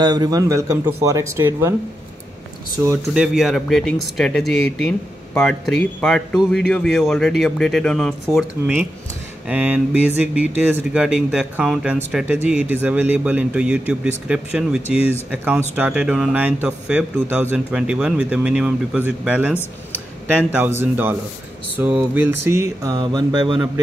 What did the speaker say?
Everyone, welcome to Forex Trade One. So today we are updating strategy 18 part 3. Part 2 video we have already updated on 4th May, and basic details regarding the account and strategy, it is available into YouTube description, which is account started on 9th of Feb 2021 with a minimum deposit balance $10,000. So we'll see one by one update.